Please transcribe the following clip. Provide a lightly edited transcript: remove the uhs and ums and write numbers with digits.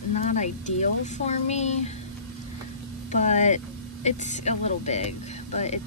Not ideal for me, but it's a little big, but it